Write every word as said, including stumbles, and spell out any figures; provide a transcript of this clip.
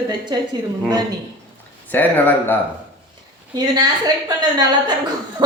தைச்சாச்சு. இது முந்தானி. சரி, நல்லா இருக்குதா? இது நான் செலக்ட் பண்ணது நல்லா தான் இருக்கும்.